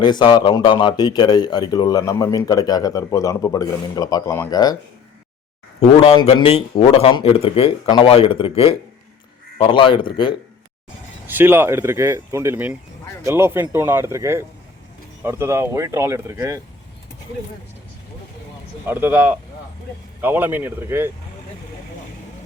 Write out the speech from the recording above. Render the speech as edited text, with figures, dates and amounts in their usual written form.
லேசா ரவுண்டானா டீ கடை அருகில் உள்ள நம்ம மீன் கடைக்காக தற்போது அனுப்பப்படுகிற மீன்களை பார்க்கலாம் வாங்க. ஊடாங்கண்ணி ஊடகம் எடுத்திருக்கு, கணவாய் எடுத்திருக்கு, பரலா எடுத்திருக்கு, ஷீலா எடுத்திருக்கு, தூண்டில் மீன், எல்லோஃபின் டூனா எடுத்திருக்கு. அடுத்ததா ஒயிட் ரால் எடுத்திருக்கு. அடுத்ததா கவலை மீன் எடுத்திருக்கு.